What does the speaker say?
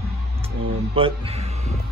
But